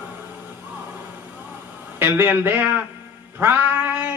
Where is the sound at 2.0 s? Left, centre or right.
Right.